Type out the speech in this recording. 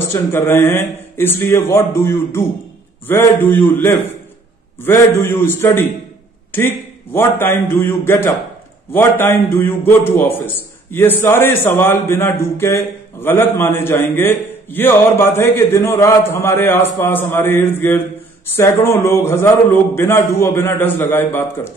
Question कर रहे हैं, इसलिए what do you do, where do you live, where do you study, ठीक, what time do you get up, what time do you go to office, ये सारे सवाल बिना डू के गलत माने जाएंगे। ये और बात है कि दिनों रात हमारे आसपास, हमारे इर्द गिर्द सैकड़ों लोग, हजारों लोग बिना डू और बिना डज लगाए बात करते हैं।